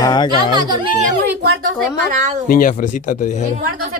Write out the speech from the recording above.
Cama, dormiríamos en cuartos separados. Niña fresita, te dijeron. En cuartos.